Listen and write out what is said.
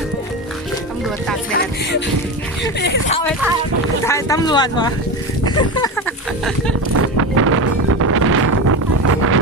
ตำรวจตากแดด ถ่ายตำรวจเหรอ?